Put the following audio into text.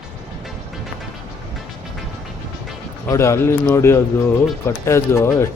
ನೋಡಿ ಅಲ್ಲಿ ನೋಡಿ, ಅದು ಕಟ್ಟೆದು.